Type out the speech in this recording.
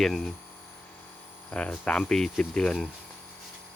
ยน3 ปี 10 เดือน